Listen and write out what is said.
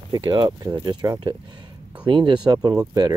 Pick it up because I just dropped it. Clean this up and look better.